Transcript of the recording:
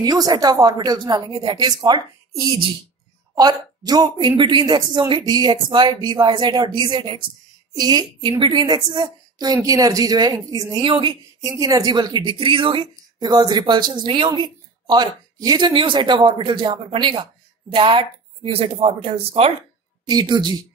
New set of orbitals बना लेंगे, that is called EG। और जो in between the axis होंगे dxy, dyz और dzx, ये in between the axis है तो इनकी एनर्जी जो है इंक्रीज नहीं होगी, इनकी एनर्जी बल्कि डिक्रीज होगी because repulsions नहीं होंगी। और ये जो new set of orbitals यहाँ पर बनेगा, that new set of orbitals is called T2G।